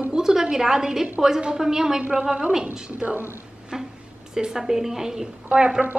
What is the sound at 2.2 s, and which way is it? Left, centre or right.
Speech, right.